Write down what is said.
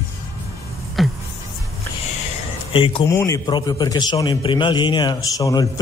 E i comuni, proprio perché sono in prima linea, sono il